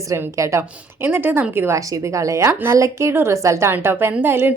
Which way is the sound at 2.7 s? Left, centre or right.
Right.